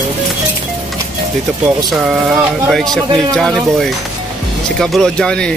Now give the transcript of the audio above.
Dito po ako sa bike shop ni Johnny Boy. Si Kabro Johnny.